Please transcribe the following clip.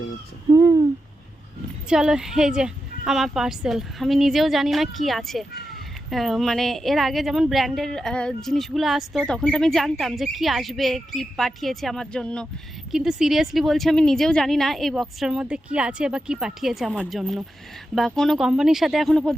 হুম। চলো, এই যে আমার পার্সেল, আমি নিজেও জানি না কি আছে। মানে এর আগে যেমন ব্র্যান্ডের জিনিসগুলো আসতো তখন তো আমি জানতাম যে কি আসবে, কি পাঠিয়েছে আমার জন্য, কিন্তু সিরিয়াসলি বলছি আমি নিজেও জানি না এই বক্সটার মধ্যে কি আছে বা কি পাঠিয়েছে আমার জন্য, বা কোনো কোম্পানির সাথে এখনও।